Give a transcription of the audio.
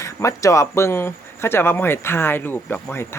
มาจอบเบิ่ง เขาเจ้าว่าบ่ให้ถ่ายรูปดอก บ่ให้ถ